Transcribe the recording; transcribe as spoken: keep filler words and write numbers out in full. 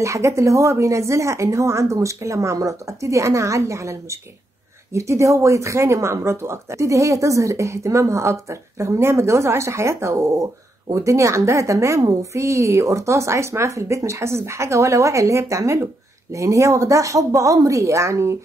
الحاجات اللي هو بينزلها ان هو عنده مشكلة مع مراته، ابتدي أنا اعلي على المشكلة، يبتدي هو يتخانق مع مراته أكتر، يبتدي هي تظهر اهتمامها أكتر، رغم انها متجوزة وعايشة حياتها و... والدنيا عندها تمام، وفي قرطاس عايش معاها في البيت مش حاسس بحاجة ولا واعي اللي هي بتعمله، لأن هي واخداها حب عمري يعني.